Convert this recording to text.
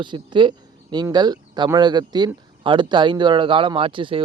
யோசித்து நீங்கள் தமிழகத்தின் அடுத்த 5 வருட காலம் ஆட்சி.